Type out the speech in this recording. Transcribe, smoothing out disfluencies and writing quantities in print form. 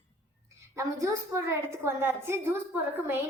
நம்ம ஜூஸ் போடுற இடத்துக்கு வந்தாச்சு. ஜூஸ் போடுறதுக்கு மெயின்.